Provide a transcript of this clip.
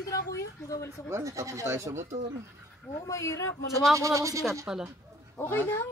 Dito na, kuya. Magawalis ako. Well, tapos tayo sa motor. Oo, mahirap. Samahan ko na lang si Kat pala. Okay lang.